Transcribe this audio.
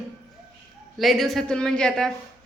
लय दिवसातून म्हणजे आता.